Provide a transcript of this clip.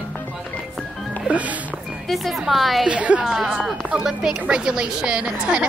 This is my Olympic regulation tennis.